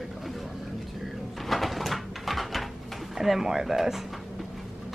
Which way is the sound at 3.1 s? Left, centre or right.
Centre.